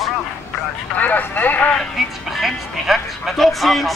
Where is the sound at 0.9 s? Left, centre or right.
Centre.